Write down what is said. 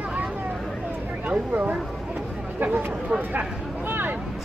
They will.